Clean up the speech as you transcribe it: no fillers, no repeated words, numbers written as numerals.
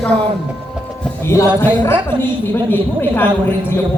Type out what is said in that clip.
การ กีฬาไทยรัตนีศรีบัณฑิตผู้ในการโรงเรียนชัยภู